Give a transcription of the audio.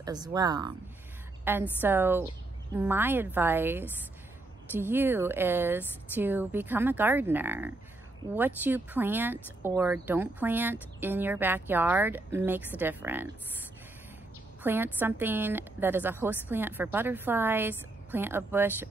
as well. And so my advice to you is to become a gardener. What you plant or don't plant in your backyard makes a difference. Plant something that is a host plant for butterflies, plant a bush.